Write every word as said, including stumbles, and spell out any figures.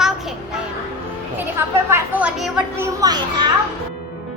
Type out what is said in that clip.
ภาพแข็งแรงสวัสดีครับบ๊ายบายสวัสดีวันปีใหม่ครับ